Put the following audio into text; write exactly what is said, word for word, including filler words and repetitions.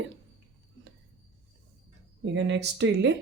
ಈಗ ನೆಕ್ಸ್ಟ್ ಇಲ್ಲಿ.